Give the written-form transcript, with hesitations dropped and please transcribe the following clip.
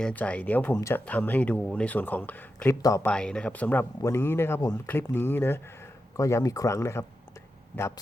น่ใจ เดี๋ยวผมจะทำให้ดูในส่วนของคลิปต่อไปนะครับสำหรับวันนี้นะครับผมคลิปนี้นะ ก็ย้ำอีกครั้งนะครับ ดับ